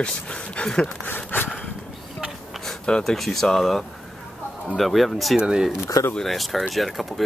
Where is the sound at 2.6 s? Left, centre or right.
Centre.